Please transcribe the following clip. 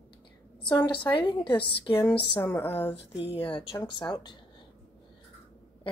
So I'm deciding to skim some of the chunks out.